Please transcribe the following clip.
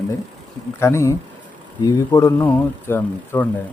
కానీ ఇవి కూడాను చూడండి.